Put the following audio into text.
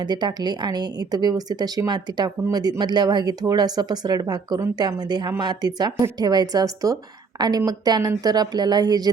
टाकली आणि इथं व्यवस्थित अशी माती टाकून मधल्या भागी थोडासा पसरट भाग करून त्यामध्ये हा मातीचा घट ठेवायचा असतो. आणि मग त्यानंतर आपल्याला हे जे